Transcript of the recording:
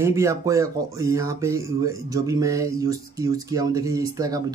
कहीं भी आपको यहाँ पे जो भी मैं यूज़ किया हूँ, देखिए इस तरह का।